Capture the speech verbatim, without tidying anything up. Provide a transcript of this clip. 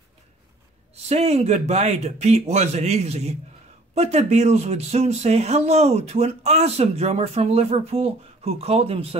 Saying goodbye to Pete wasn't easy, but the Beatles would soon say hello to an awesome drummer from Liverpool who called himself